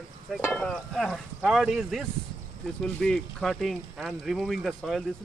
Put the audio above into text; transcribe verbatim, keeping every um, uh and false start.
Second, uh, third is this. This will be cutting and removing the soil. This.